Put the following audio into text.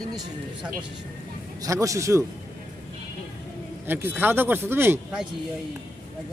শিশু, সাগর শিশু। সাগর শিশু। আর কিছু খাওয়া দাওয়া করছো তুমি? খাইছি ওই।